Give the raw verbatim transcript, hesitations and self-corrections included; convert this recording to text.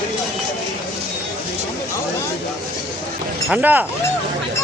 ঠান্ডা।